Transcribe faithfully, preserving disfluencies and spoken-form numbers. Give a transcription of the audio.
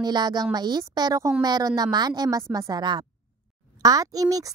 Nilagang mais, pero kung meron naman eh mas masarap. At i-mix.